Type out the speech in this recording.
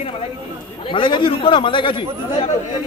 Malaika जी रुको ना, मलाइका जी।